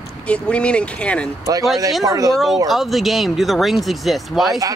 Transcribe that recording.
What do you mean in canon? Like, are they part of the lore? In the world of the game, do the rings exist? Why is